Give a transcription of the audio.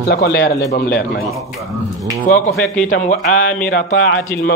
La ko leerale ba mu leer nañ. Foo ko fekk itam wa amira taatil.